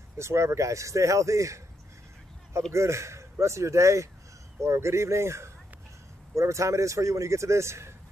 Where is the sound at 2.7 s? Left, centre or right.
Right.